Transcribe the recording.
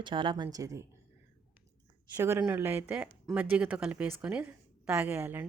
చాలా మంచిది. షుగర్ ఉన్నోళ్ళు అయితే మజ్జిగతో కలిపేసుకొని తాగేయాలండి.